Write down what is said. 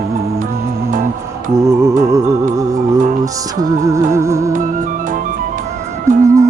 그리워서.